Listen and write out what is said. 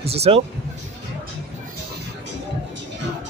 Does this help?